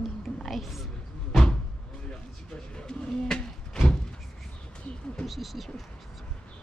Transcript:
Nice. Yeah.